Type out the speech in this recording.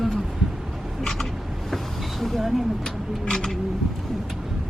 저기 안에는 다 보이는.